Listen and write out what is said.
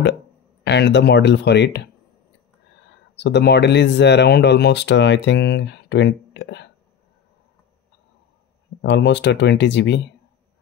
And the model for it. So the model is around almost I think 20, almost 20 GB.